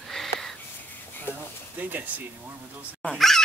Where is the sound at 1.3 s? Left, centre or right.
Left.